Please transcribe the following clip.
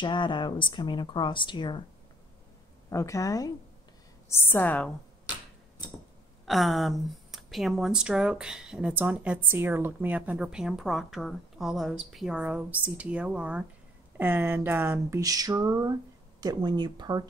Shadow is coming across here. Okay, so Pam One Stroke, and it's on Etsy, or look me up under Pam Proctor, all those Proctor. And be sure that when you purchase